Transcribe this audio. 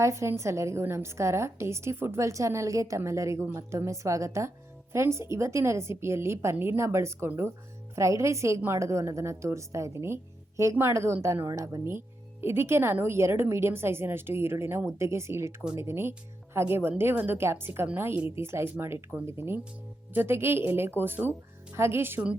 Hi friends, ಎಲ್ಲರಿಗೂ ನಮಸ್ಕಾರ. Tasty food world ಚಾನಲ್ಗೆ ತಮ್ಮೆಲ್ಲರಿಗೂ ಮತ್ತೊಮ್ಮೆ ಸ್ವಾಗತ. ಫ್ರೆಂಡ್ಸ್, ಇವತ್ತಿನ ರೆಸಿಪಿಯಲ್ಲಿ ಪನ್ನೀರ್ನ ಬಳಸ್ಕೊಂಡು ಫ್ರೈಡ್ ರೈಸ್ ಹೇಗೆ ಮಾಡೋದು ಅನ್ನೋದನ್ನು ತೋರಿಸ್ತಾ ಇದ್ದೀನಿ. ಹೇಗೆ ಮಾಡೋದು ಅಂತ ನೋಡೋಣ ಬನ್ನಿ. ಇದಕ್ಕೆ ನಾನು 2 ಮೀಡಿಯಮ್ ಸೈಜಿನಷ್ಟು ಈರುಳ್ಳಿನ ಮುದ್ದೆಗೆ ಸೀಳಿಟ್ಕೊಂಡಿದ್ದೀನಿ. ಹಾಗೆ ಒಂದೇ ಒಂದು ಕ್ಯಾಪ್ಸಿಕಮ್ನ ಈ ರೀತಿ ಸ್ಲೈಸ್ ಮಾಡಿಟ್ಕೊಂಡಿದ್ದೀನಿ. ಜೊತೆಗೆ ಎಲೆಕೋಸು ಹಾಗೆ ಶುಂಠಿ.